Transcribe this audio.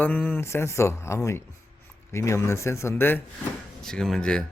센서, 아무 의미 없는 센서인데 지금은 이제.